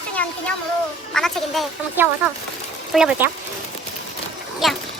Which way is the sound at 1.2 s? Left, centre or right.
Centre.